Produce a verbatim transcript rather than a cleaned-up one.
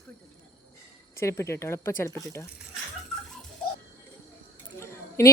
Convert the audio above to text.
ചെരുപ്പിട്ടിട്ടോ, എളുപ്പം ചെരുപ്പിട്ടിട്ടോ. ഇനി.